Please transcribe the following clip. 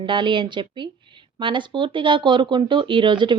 ఉండాలి అని చెప్పి మనస్ఫూర్తిగా కోరుకుంటూ ఈరోజు.